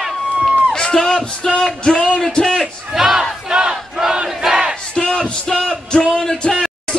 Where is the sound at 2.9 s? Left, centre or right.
Centre.